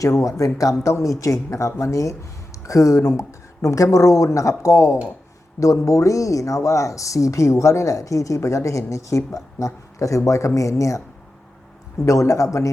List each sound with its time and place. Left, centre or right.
0.0 s speech: left
12.0 s speech: left